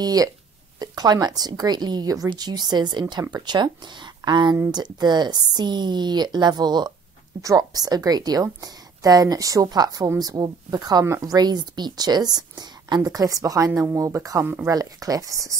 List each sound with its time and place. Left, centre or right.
0.0 s a woman's voice: right
7.4 s a woman's voice: right
14.4 s speech: right
14.7 s a woman's voice: right